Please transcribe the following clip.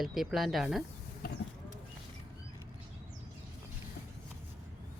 Healthy plant ആണ്.